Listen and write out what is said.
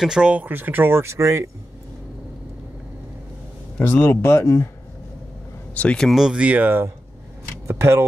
Cruise control works great. There's a little button so you can move the pedal.